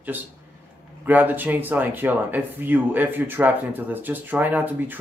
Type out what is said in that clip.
Just grab the chainsaw and kill him. If you're trapped into this, just try not to be